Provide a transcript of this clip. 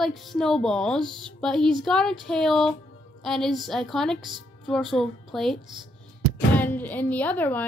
Like snowballs, but he's got a tail and his iconic dorsal plates. And in the other one,